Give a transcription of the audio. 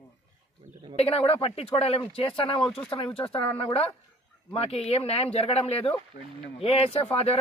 అడిగినా కూడా పట్టించుకోవడం లేదు. చేస్తున్నాం, అవి చూస్తున్నాం, ఇవి చూస్తున్నాం అన్నా కూడా మాకు ఏం న్యాయం జరగడం లేదు. ఏఐఎస్ఎఫ్ ఆధ్వర్యంలో.